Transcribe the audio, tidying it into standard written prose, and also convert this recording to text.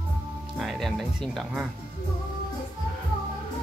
Đấy, đèn đánh sinh động ha.